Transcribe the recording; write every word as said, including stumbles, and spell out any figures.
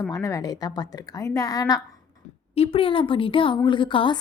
வேலையை தான் பார்த்துருக்கா இந்த ஆனா. இப்படியெல்லாம் பண்ணிட்டு அவங்களுக்கு காசு.